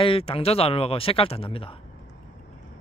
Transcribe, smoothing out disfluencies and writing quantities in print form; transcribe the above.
당도도 안 올라가고 색깔도 안 납니다.